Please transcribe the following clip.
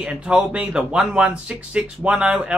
And told me the 116610